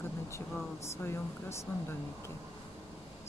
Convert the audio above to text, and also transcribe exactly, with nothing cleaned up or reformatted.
Ночевала в своем красном домике.